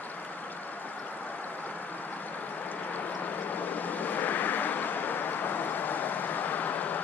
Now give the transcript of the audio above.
(no speech)